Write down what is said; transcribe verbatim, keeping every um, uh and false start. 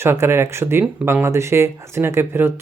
সরকারের একশো দিন, বাংলাদেশে হাসিনাকে ফেরত।